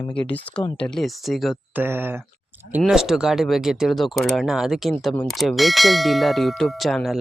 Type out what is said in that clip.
ನಿಮಗೆ ಡಿಸ್ಕೌಂಟಲ್ಲಿ ಸಿಗುತ್ತೆ. ಇನ್ನಷ್ಟು ಗಾಡಿ ಬಗ್ಗೆ ತಿಳಿದುಕೊಳ್ಳೋಣ. ಅದಕ್ಕಿಂತ ಮುಂಚೆ vehicle dealer YouTube channel.